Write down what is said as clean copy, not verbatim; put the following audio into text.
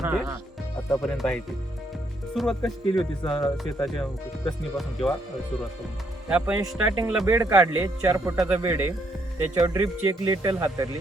ते आतापर्यंत आहे ते. सुरुवात कशी केली होती शेताच्या कसणीपासून किंवा सुरुवात करून? आपण स्टार्टिंगला बेड काढले, 4 फुटाचा बेड आहे, त्याच्यावर ड्रिपची एक लिटल हातरली.